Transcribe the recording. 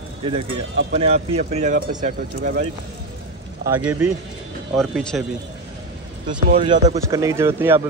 ये देखिए अपने आप ही अपनी जगह पे सेट हो चुका है बेल्ट, आगे भी और पीछे भी। तो इसमें और ज़्यादा कुछ करने की ज़रूरत नहीं है। आप।